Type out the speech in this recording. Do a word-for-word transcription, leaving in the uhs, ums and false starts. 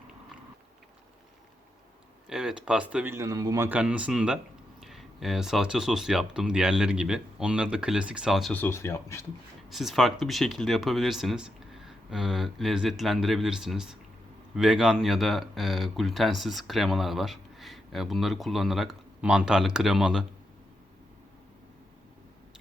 Evet, Pasta Villa'nın bu makarnasını da e, salça sosu yaptım diğerleri gibi. Onları da klasik salça sosu yapmıştım. Siz farklı bir şekilde yapabilirsiniz. E, lezzetlendirebilirsiniz. Vegan ya da e, glutensiz kremalar var. E, bunları kullanarak mantarlı, kremalı.